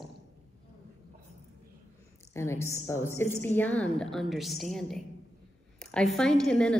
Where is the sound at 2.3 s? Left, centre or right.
Centre.